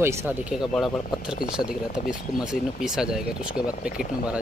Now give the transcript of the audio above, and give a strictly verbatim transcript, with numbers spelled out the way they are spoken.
ऐसा दिखेगा, बड़ा बड़ा पत्थर के जैसा दिख रहा है। तभी इसको मशीन में पीसा जाएगा तो उसके बाद पैकेट में भरा।